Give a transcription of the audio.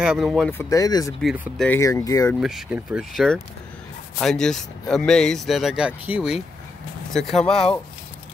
Having a wonderful day. It is a beautiful day here in Gaylord, Michigan for sure. I'm just amazed that I got Kiwi to come out.